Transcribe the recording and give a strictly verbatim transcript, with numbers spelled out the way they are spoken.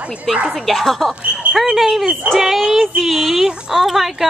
We think is a gal. Her name is Daisy. Oh my god.